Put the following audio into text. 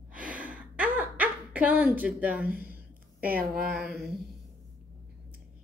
A Cândida, ela.